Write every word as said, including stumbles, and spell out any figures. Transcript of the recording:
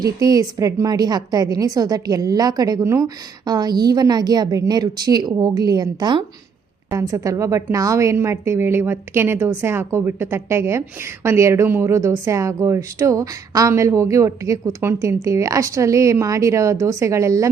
ರೀತಿ ಸ್ಪ್ರೆಡ್ ಮಾಡಿ ಹಾಕ್ತಾಯಿದ್ದೀನಿ, ಸೊ that ಎಲ್ಲ ಕಡೆಗೂ ಈವನ್ ಆಗಿ ಆ ಬೆಣ್ಣೆ ರುಚಿ ಹೋಗಲಿ ಅಂತ ಅನ್ಸುತ್ತಲ್ವ. ಬಟ್ ನಾವೇನು ಮಾಡ್ತೀವಿ ಹೇಳಿ, ಒಟ್ಟಿಗೆನೆ ದೋಸೆ ಹಾಕೋಬಿಟ್ಟು ತಟ್ಟೆಗೆ ಒಂದು ಎರಡು ಮೂರು ದೋಸೆ ಆಗೋಷ್ಟು ಆಮೇಲೆ ಹೋಗಿ ಒಟ್ಟಿಗೆ ಕೂತ್ಕೊಂಡು ತಿಂತೀವಿ. ಅಷ್ಟರಲ್ಲಿ ಮಾಡಿರೋ ದೋಸೆಗಳೆಲ್ಲ.